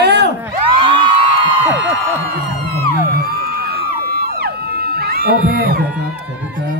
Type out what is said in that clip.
ว โอเค ครับขอบคุณครับ